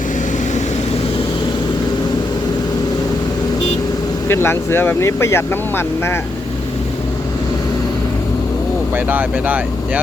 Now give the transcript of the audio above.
ขึ้นหลังเสือแบบนี้ประหยัดน้ำมันนะฮะ โอ้ไปได้ไปได้แจ๋ว